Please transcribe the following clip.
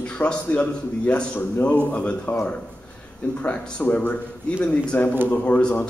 Trust the other through the yes or no of Adhar. In practice, however, even the example of the horizontal